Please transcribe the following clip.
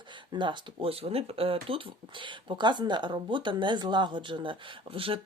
Наступ. Ось вони тут показана робота не злагоджена. Вже.